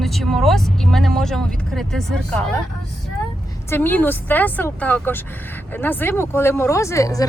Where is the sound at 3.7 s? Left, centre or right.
Centre.